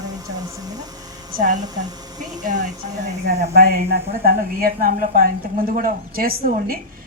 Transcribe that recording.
గౌరవించవలసిందిగా చాలు కలిపి రెడ్డి గారి అబ్బాయి అయినా కూడా తను వియత్నాంలో ఇంతకుముందు కూడా చేస్తూ ఉండి.